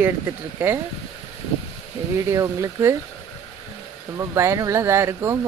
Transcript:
எடுத்துகிட்ருக்கேன். இந்த வீடியோ உங்களுக்கு ரொம்ப பயனுள்ளதாக இருக்கும்.